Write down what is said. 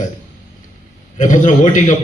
రేపొద్దున ఓటింగ్.